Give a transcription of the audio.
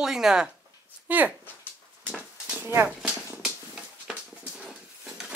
Lina. Hier. Voor jou.